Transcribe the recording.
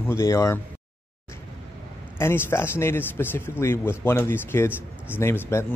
Who they are. And he's fascinated specifically with one of these kids. His name is Bentley.